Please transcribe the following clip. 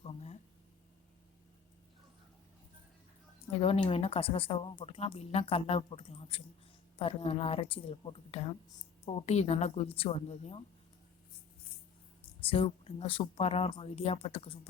போட்டுக்கோங்க. ஏதோ நீங்கள் வேணால் கசகசாவும் போட்டுக்கலாம், அப்படி இல்லைனா கடலாவும் போட்டுக்கலாம். ஆப்ஷன் பாருங்கள், நல்லா அரைச்சி இதில் போட்டுக்கிட்டேன். போட்டு இது நல்லா கொதித்து வந்ததையும் சர்வ் பண்ணுங்கள். சூப்பராக இருக்கும். இடியாப்பத்துக்கு சூப்பர்.